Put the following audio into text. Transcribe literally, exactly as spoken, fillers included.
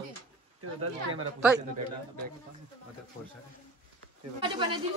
त्यो दाजु क्यामेरा।